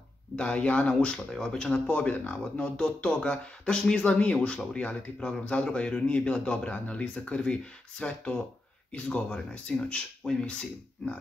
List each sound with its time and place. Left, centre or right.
0.4 s speech: left
1.7 s speech: left